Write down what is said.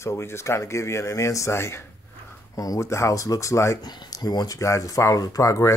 So we just kind of give you an insight on what the house looks like. We want you guys to follow the progress.